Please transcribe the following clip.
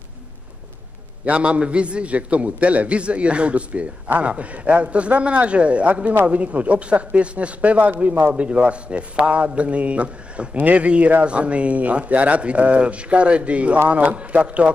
Já mám vizi, že k tomu televize jednou dospěje. Áno. To znamená, že ak by mal vyniknúť obsah piesne, spevák by mal byť vlastne fádny, nevýrazný. No, já rád vidím to. Škaredý. Áno, takto.